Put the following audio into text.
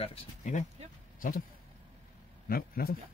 Graphics. Anything? Yep. Something? Nope, nothing?